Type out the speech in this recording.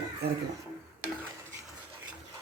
இறக்கலாம்.